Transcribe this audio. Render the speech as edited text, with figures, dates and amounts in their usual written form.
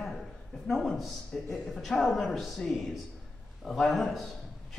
If a child never sees a violinist